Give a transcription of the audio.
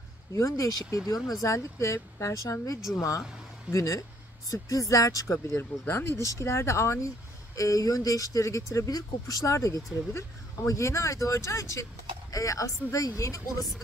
Yön değişikliği diyorum. Özellikle Perşembe, Cuma günü sürprizler çıkabilir buradan. İlişkilerde ani yön değişiklikleri getirebilir, kopuşlar da getirebilir. Ama yeni ay doğacağı için aslında yeni olasılık.